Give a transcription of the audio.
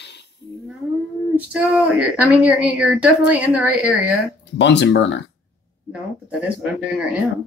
No, you're still. You're definitely in the right area. Bunsen burner. No, but that is what I'm doing right now.